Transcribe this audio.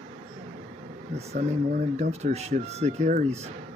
The Sunday morning dumpster shit Sicari's.